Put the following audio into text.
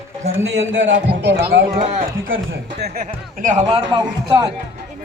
ઘરની અંદર આ ફોટો લગાવજો, સ્ટીકર છે, એટલે સવારમાં ઉઠતા જ.